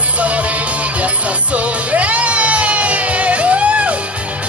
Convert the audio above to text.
Sore, ya está sobre.